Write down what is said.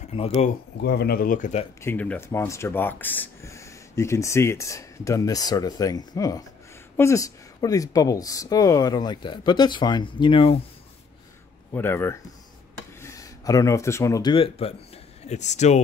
And I'll go have another look at that Kingdom Death Monster box. You can see it's done this sort of thing. Oh, what's this? What are these bubbles? Oh, I don't like that. But that's fine, you know, whatever. I don't know if this one will do it, but it's still